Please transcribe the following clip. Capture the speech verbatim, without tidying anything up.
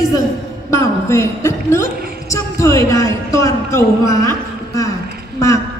Dựng, bảo vệ đất nước trong thời đại toàn cầu hóa và mạng.